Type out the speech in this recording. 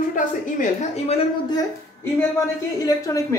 অংশটা আছে ইমেল। হ্যাঁ, ইমেলের মধ্যে ইমেল মানে কি? Electronic mail.